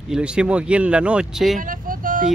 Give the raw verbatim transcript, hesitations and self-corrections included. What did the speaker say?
Y lo hicimos aquí en la noche. Y